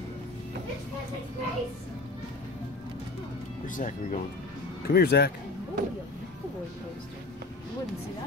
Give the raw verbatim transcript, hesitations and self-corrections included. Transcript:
Where's Zachary going? Come here, Zach. Oh, a Vocaloid poster. You wouldn't see that.